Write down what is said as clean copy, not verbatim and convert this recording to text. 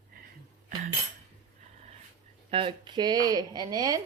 Okay, and then.